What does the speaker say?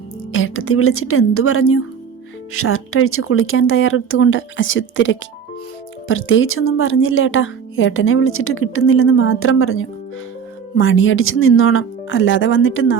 ഏട്ടത്തി വിളിച്ചിട്ട് എന്തു പറഞ്ഞു? ഷർട്ടഴിച്ച് കുളിക്കാൻ തയ്യാറെടുത്തുകൊണ്ട് അശ്വത് തിരക്കി. പ്രത്യേകിച്ചൊന്നും പറഞ്ഞില്ലേട്ടാ, ഏട്ടനെ വിളിച്ചിട്ട് കിട്ടുന്നില്ലെന്ന് മാത്രം പറഞ്ഞു. മണിയടിച്ച് നിന്നോണം, അല്ലാതെ വന്നിട്ട്.